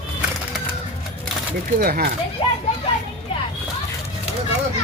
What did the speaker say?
দেখতে হ্যাঁ।